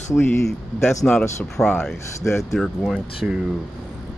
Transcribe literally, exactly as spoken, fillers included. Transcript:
That's not a surprise that they're going to.